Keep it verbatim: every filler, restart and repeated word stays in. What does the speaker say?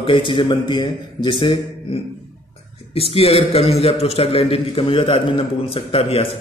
कई चीज़ें बनती हैं, जैसे इसकी अगर कमी हो जाए, प्रोस्टाग्लैंडिन की कमी हो जाए तो आदमी नपुंसकता भी आ सकती।